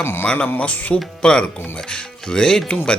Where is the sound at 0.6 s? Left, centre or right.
Left.